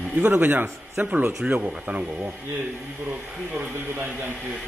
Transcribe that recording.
이거는 그냥 샘플로 주려고 갖다 놓은 거고. 예, 일부러 큰 거를 들고 다니지 않기 위해서.